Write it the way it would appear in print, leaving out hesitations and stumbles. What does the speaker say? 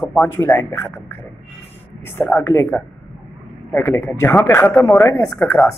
पांचवी लाइन पे ख़त्म करेंगे। इस तरह अगले का जहाँ पे ख़त्म हो रहा है ना इसका क्रॉस।